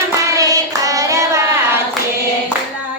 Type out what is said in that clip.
મારે કરવા છે. પેલા.